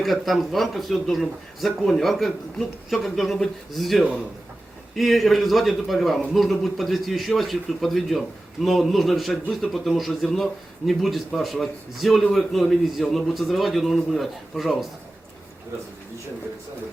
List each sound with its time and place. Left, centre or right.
0.0 s speech: centre